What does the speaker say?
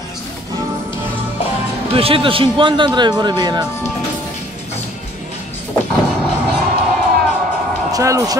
250 andrebbe pure bene. Uccello, uccello.